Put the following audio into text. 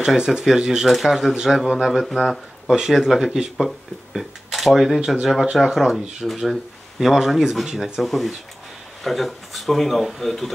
Społeczeństwo twierdzi, że każde drzewo, nawet na osiedlach jakieś pojedyncze drzewa trzeba chronić, że nie można nic wycinać całkowicie. Tak jak wspominał tutaj.